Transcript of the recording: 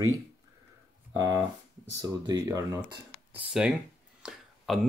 So they are not the same.